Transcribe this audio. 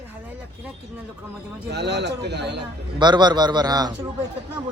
घालायला लागते ना किन्नर लोकांमध्ये, म्हणजे रूप आहे ना. बरोबर बरोबर हा. रूप येतात ना.